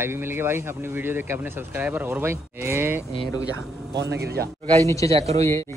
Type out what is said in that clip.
भाई भी मिल गए भाई अपनी वीडियो देख के अपने सब्सक्राइबर। और भाई ए रुक जा, फोन ना गिर जा। तो गाइस नीचे चेक करो, ये।